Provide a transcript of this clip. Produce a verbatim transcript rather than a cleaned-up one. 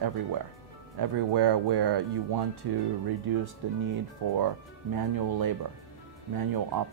Everywhere. Everywhere where you want to reduce the need for manual labor, manual.